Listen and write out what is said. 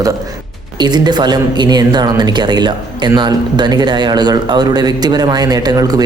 ഇതിന്റെ ഫലം ഇനി എന്താണെന്ന് എനിക്കറിയില്ല. എന്നാൽ ധനികരായ ആളുകൾ അവരുടെ വ്യക്തിപരമായ നേട്ടങ്ങൾക്ക്.